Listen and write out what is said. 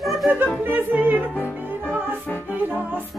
De plaisir, hélas, hélas.